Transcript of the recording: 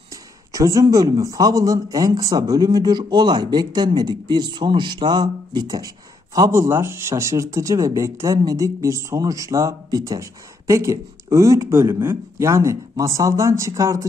Çözüm bölümü fable'ın en kısa bölümüdür. Olay beklenmedik bir sonuçla biter. Fable'lar şaşırtıcı ve beklenmedik bir sonuçla biter. Peki öğüt bölümü, yani masaldan çıkartacağımız